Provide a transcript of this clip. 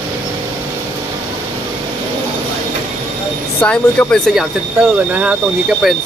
ซ้ายมือก็เป็นสยามเซ็นเตอร์นะฮะ ตรงนี้ก็เป็น